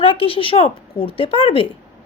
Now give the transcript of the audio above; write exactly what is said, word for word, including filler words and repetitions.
কি সেসব করতে পারবে?